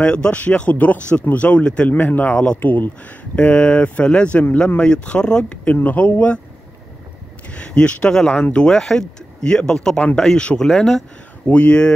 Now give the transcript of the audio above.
يقدرش ياخد رخصة مزاولة المهنة على طول. فلازم لما يتخرج ان هو يشتغل عند واحد يقبل طبعا بأي شغلانة.